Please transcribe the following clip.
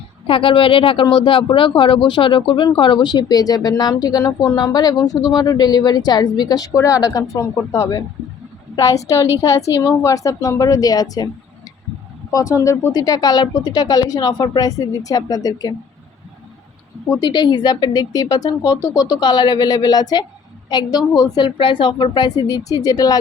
ঢাকার বাইরে, ঢাকার মধ্যে আপুরা ঘরে বসে অর্ডার করবেন, ঘরে বসেই পেয়ে যাবেন। নাম, ঠিকানা, ফোন নাম্বার এবং শুধুমাত্র ডেলিভারি চার্জ বিকাশ করে অর্ডার কনফার্ম করতে হবে। প্রাইসটাও লেখা আছে, ইমো হোয়াটসঅ্যাপ নাম্বারও দেওয়া আছে। পছন্দের প্রতিটা কালার, প্রতিটা কালেকশন অফার প্রাইসে দিচ্ছি আপনাদেরকে। প্রতিটা হিজাবের দেখতেই পাচ্ছেন কত কত কালার অ্যাভেলেবেল আছে। একদম wholesale price, offer প্রাইসে দিচ্ছি। যেটা।